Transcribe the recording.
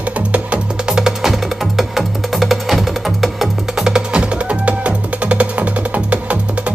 (no speech)